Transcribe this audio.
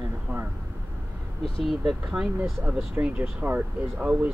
And harm. You see, the kindness of a stranger's heart is always